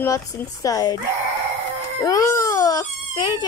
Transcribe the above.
What's inside? Ooh, a fidget.